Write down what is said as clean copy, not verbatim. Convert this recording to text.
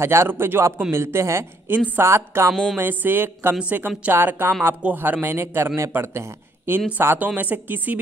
1000 रुपये जो आपको मिलते हैं, इन 7 कामों में से कम से कम 4 काम आपको हर महीने करने पड़ते हैं। इन सातों में से किसी भी